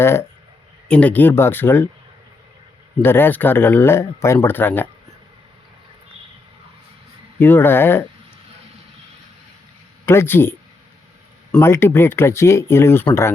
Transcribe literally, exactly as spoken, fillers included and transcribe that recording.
இந்த கீர் பாக்ஸுகள் இந்த ரேஸ் கார்களில் பயன்படுத்துகிறாங்க. இதோட கிளச்சி, மல்டிபிளேட் கிளச்சி இதில் யூஸ் பண்ணுறாங்க.